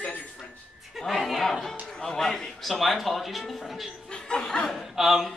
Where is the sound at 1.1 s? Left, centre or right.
Centre.